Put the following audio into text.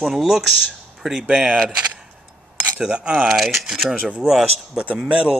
One looks pretty bad to the eye in terms of rust, but the metal